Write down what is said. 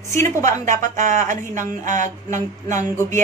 Sino po ba ang dapat anuhin ng gobyerno?